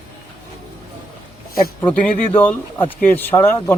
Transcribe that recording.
এক প্রতিনিধি দল আজকে সারা।